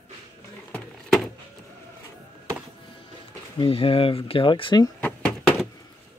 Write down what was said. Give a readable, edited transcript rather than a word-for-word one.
We have Galaxy.